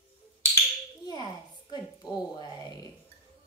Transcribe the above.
Yes, good boy.